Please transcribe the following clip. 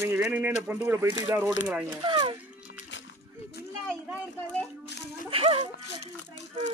இவங்க வேணுங்கன்னே இந்த பொந்து கூட போயிட்டு இதான் ரோடுங்கிறாங்க. இல்ல, இதான் இருக்கவே.